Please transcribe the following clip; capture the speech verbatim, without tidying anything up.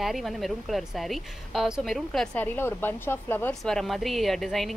Saree வந்து maroon colour saree. So maroon colour சாரியில் ஒரு bunch of flowers வர மாதிரி டிசைனிங்.